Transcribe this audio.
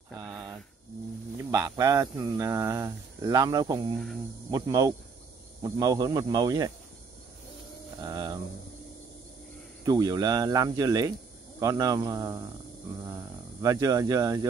Nhưng bác là làm nó khoảng một mẫu hơn một mẫu như vậy. Chủ yếu là làm dưa lê, còn và dưa.